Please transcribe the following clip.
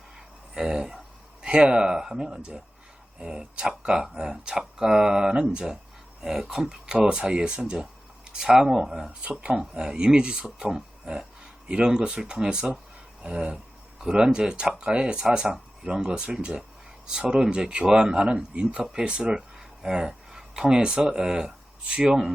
해야 하며 이제 작가는 이제 컴퓨터 사이에서 이제 상호 소통, 이미지 소통 이런 것을 통해서 그러한 이제 작가의 사상 이런 것을 이제 서로 이제 교환하는 인터페이스를 통해서 수용.